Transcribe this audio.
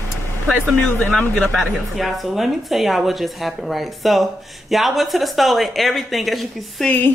Play some music and I'm gonna get up out of here. Y'all, so let me tell y'all what just happened, right? So y'all went to the store and everything, as you can see.